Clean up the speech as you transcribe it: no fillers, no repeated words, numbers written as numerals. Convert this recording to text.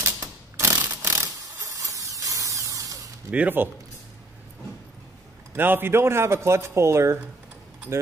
Beautiful. Now, if you don't have a clutch puller,